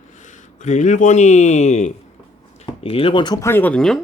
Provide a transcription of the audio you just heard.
그리고 1권이 이게 1권 초판이거든요.